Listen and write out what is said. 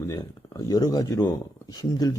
여러 가지로 힘들게.